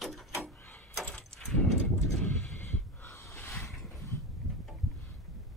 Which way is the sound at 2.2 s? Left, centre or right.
Left.